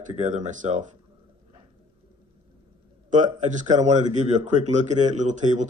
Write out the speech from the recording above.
Together myself. But I just kind of wanted to give you a quick look at it, little table.